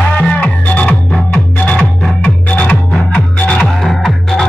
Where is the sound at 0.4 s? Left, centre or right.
Left.